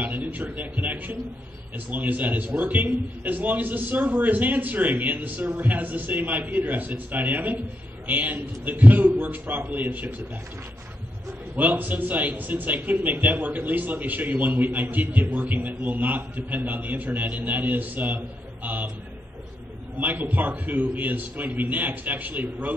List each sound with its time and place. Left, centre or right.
0.0 s a man's voice: right
11.5 s a man's voice: right
20.0 s a man's voice: right